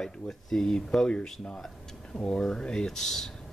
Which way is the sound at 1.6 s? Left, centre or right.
Centre.